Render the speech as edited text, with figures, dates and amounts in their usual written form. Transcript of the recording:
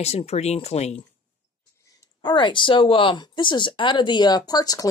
Nice and pretty and clean. All right, so this is out of the parts cleaner.